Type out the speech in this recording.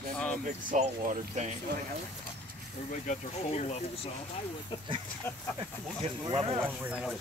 Big saltwater tank. Everybody got their phone levels out. We'll get it level one way or another.